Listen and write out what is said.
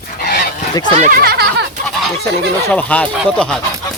দেখছেন নাকি? দেখছেন এগুলো সব হাঁস, কত হাঁস।